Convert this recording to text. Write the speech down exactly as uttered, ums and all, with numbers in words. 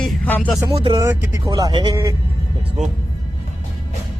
हा आमचा समुद्र किती खोल आहे. Let's go.